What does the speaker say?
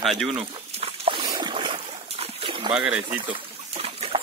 Desayuno. Un bagrecito.